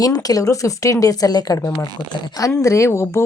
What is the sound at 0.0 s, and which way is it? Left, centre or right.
Speech, left.